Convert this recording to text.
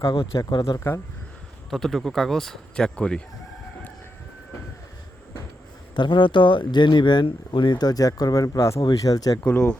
কাগজ চেক করা দরকার ততটুকু কাগজ চেক করি। তারপরে তো যে নেবেন উনি তো চেক করবেন, প্লাস অফিসিয়াল চেকগুলো।